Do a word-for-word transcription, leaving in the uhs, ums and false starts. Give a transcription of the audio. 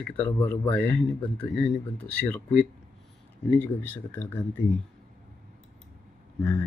Kita rubah-rubah ya, ini bentuknya, ini bentuk sirkuit. Ini juga bisa kita ganti. Nah,